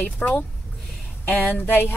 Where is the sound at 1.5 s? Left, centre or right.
Left.